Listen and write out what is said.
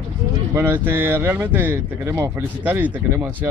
Bueno, realmente te queremos felicitar y te queremos desear.